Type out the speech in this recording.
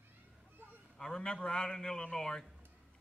I remember out in Illinois,